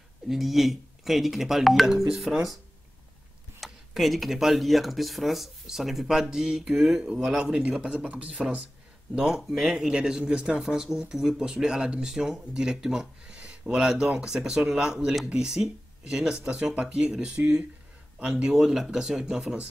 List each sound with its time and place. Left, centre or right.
0.3 s speech: centre
3.6 s speech: centre; by 8.6 s right
9.3 s speech: centre